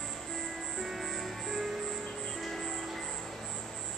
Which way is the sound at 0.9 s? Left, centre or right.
Centre.